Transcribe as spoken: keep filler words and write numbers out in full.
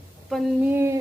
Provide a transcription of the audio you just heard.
पण मी.